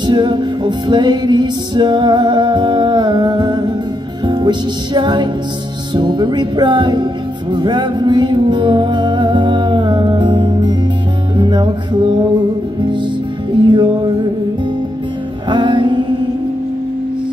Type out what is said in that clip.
Of Lady Sun, where she shines so very bright for everyone. Now close your eyes.